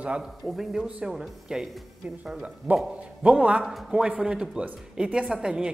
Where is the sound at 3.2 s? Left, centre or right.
Right.